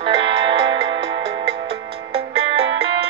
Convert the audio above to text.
(no speech)